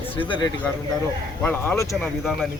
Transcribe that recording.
శ్రీధర్ రెడ్డి గారు ఉన్నారో వాళ్ళ ఆలోచన విధానాన్ని.